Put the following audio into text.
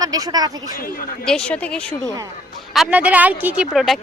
150 টাকা থেকে শুরু। 150 থেকে শুরু। হ্যাঁ। আপনাদের আর কি কি প্রোডাক্ট?